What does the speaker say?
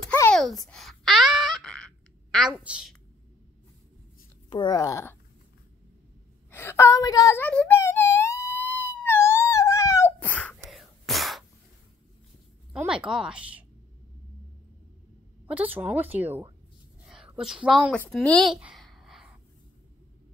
Tails! Ah! Ouch. Bruh. Oh my gosh, I'm spinning! Oh my gosh. What is wrong with you? What's wrong with me?